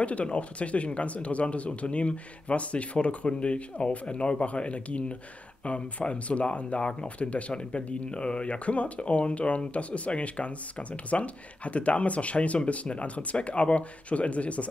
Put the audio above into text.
Heute dann auch tatsächlich ein ganz interessantes Unternehmen, was sich vordergründig auf erneuerbare Energien, vor allem Solaranlagen auf den Dächern in Berlin, ja kümmert. Und das ist eigentlich ganz, ganz interessant. Hatte damals wahrscheinlich so ein bisschen einen anderen Zweck, aber schlussendlich ist das